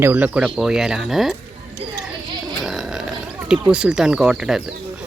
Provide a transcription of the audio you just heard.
ഉള്ളിൽ കൂടെ പോയാലാണ് ടിപ്പു സുൽത്താൻ കോട്ടയുടെ.